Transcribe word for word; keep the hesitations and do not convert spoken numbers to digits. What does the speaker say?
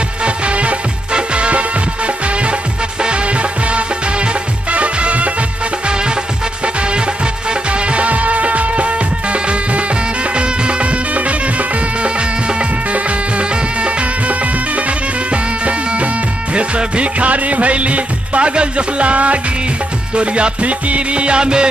भेष भिखारी भैली पागल जस लागी, तोरिया फिकिरिया में।